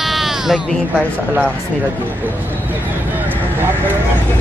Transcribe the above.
Like, tingin tayo sa alahas nila dito.